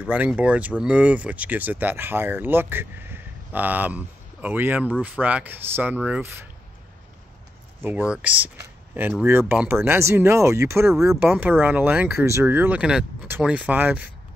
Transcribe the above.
Running boards removed, which gives it that higher look. OEM roof rack, sunroof, the works, and rear bumper. And as you know, you put a rear bumper on a Land Cruiser, you're looking at 25,